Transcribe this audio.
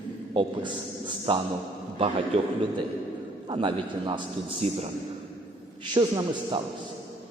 Опис стану багатьох людей, а навіть і нас тут зібраних. Що з нами сталося?